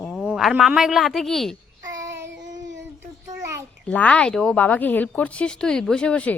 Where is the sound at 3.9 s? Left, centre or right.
Centre.